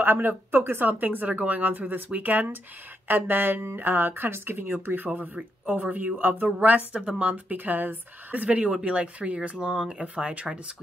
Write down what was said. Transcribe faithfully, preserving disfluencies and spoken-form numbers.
I'm gonna focus on things that are going on through this weekend and then uh, kind of just giving you a brief overview, overview of the rest of the month, because this video would be like three years long if I tried to squeeze